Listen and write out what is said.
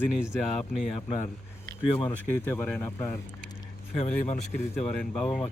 জিনিস যা আপনি আপনার প্রিয় মানুষকে দিতে পারেন, আপনার ফ্যামিলির মানুষকে দিতে পারেন, বাবা মা।